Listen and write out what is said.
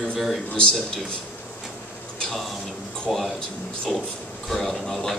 A very receptive, calm and quiet and thoughtful crowd, and I like.